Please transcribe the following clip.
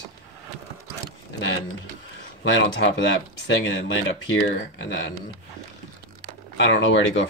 And then land on top of that thing and then land up here, and then I don't know where to go.